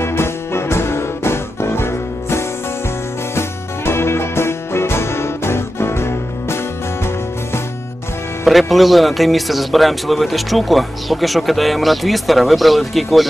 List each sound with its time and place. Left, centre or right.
0.0 s music: left
8.5 s a man's voice: centre